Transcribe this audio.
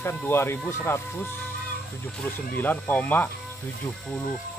Kan 2179,70.